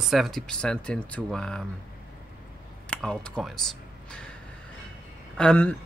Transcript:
70% into altcoins.